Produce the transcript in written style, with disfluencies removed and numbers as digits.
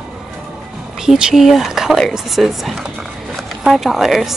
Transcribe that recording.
Peachy colors. This is $5.